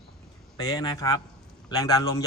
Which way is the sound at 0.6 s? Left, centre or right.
Centre.